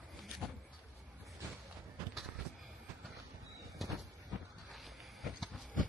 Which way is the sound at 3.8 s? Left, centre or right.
Centre.